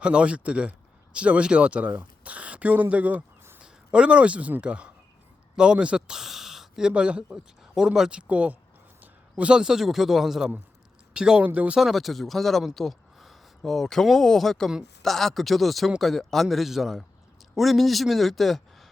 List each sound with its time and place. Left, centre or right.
0.0 s speech: centre
11.8 s speech: centre